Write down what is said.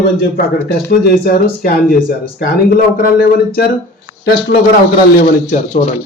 అని చెప్పి అక్కడ టెస్టులు చేశారు, స్కాన్ చేశారు. స్కానింగ్లో అవకరాలు లేవని ఇచ్చారు, టెస్ట్లో కూడా అవకరాలు లేవని ఇచ్చారు. చూడండి.